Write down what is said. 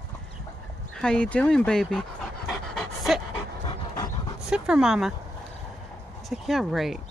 How you doing, baby? Sit. Sit for mama. He's like, yeah, right.